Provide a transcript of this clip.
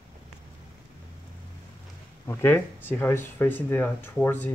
Okay, see how it's facing the towards the